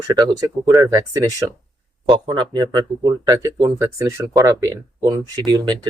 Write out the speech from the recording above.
সেটা হচ্ছে কুকুরের ভ্যাকসিনেশন। কখন আপনি আপনার কুকুরটাকে কোন ভ্যাকসিনেশন করাবেন, কোন শিডিউল মেনটেন।